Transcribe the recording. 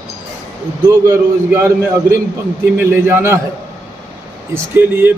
उद्योग और रोजगार में अग्रिम पंक्ति में ले जाना है। इसके लिए।